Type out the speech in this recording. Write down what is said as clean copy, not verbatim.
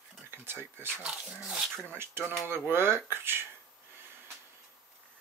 We can take this off now. I've pretty much done all the work.